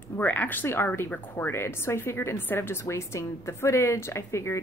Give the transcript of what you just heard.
were actually already recorded. So I figured instead of just wasting the footage, I figured